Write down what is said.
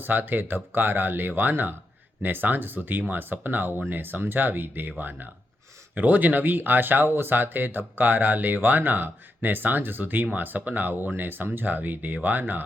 સાથે ધબકારા લેવાના ને સાંજ સુધીમાં સપનાઓને સમજાવી દેવાના. રોજ નવી આશાઓ સાથે ધબકારા લેવાના ને સાંજ સુધીમાં સપનાઓને સમજાવી દેવાના.